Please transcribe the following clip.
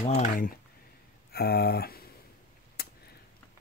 Line.